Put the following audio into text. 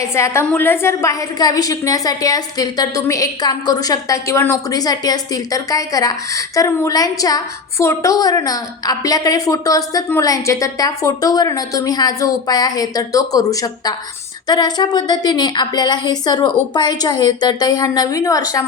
आता मुलं जर बाहेरगावी शिकण्यासाठी असतील तर तुम्ही एक काम करू शकता किंवा नोकरीसाठी असतील तर काय करा, तर मुलांच्या फोटोवरनं, आपल्याकडे फोटो असतात मुलांचे, तर त्या फोटोवरनं तुम्ही हा जो उपाय आहे तर तो करू शकता. तर अशा पद्धतीने आपल्याला हे सर्व उपाय जे आहेत तर ते ह्या नवीन वर्षामध्ये.